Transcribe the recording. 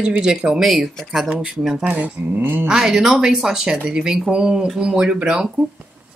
Dividir aqui ao meio, pra cada um experimentar, né? Ah, ele não vem só cheddar, ele vem com um molho branco.